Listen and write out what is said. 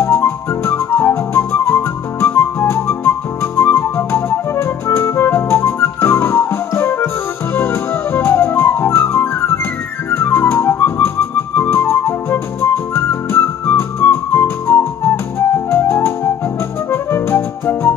(no speech)